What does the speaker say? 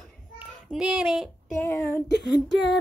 Down, down, down.